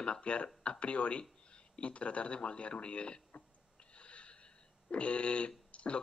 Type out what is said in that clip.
Mapear a priori y tratar de moldear una idea. Lo